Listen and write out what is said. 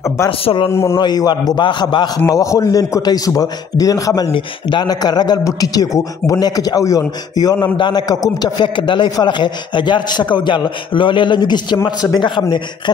Barcelone mu noyyiwaat bu baax a baax. Ma waxoon leen ko tey suba, di leen xamal ni daanaka ragal bu ticceeku bu nekk ci aw yoon yoonam, daanaka kum ca fekk dalay falaxe jaar ci sa kaw jàll. Loolee la ñu gis ci match bi nga xam ne.